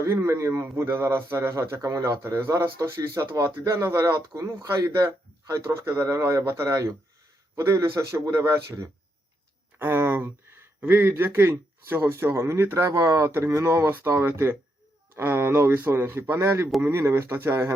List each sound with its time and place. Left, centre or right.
0.0 s speech: right
0.6 s speech: right
1.8 s a man's voice: right
4.4 s a man's voice: right
5.5 s a man's voice: right
9.7 s a sound: right
10.8 s speech: right
12.9 s a man's voice: right